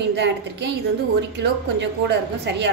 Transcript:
மீன் தான் எடுத்திருக்கேன். இது வந்து 1 கிலோ கொஞ்சம் கூட இருக்கும், சரியாக.